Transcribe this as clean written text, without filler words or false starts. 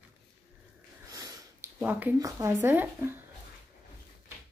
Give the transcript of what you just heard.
Walk-in closet.